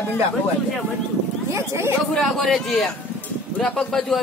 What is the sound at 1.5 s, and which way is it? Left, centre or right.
Speech, right.